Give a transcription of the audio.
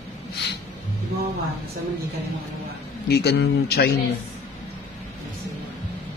Mga sa man gikan mo ano wa. Gikan China.